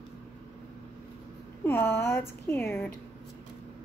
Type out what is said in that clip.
Aw, that's cute.